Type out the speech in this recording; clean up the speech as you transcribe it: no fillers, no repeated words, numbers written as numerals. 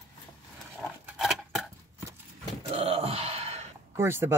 Ugh. Of course, the